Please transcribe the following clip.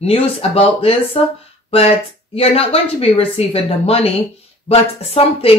News about this, but you're not going to be receiving the money, but something.